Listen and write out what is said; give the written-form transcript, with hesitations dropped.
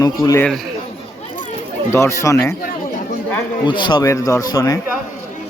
অনুকূলের দর্শনে, উৎসবের দর্শনে।